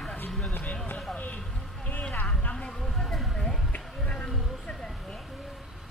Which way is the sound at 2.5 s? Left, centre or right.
Centre.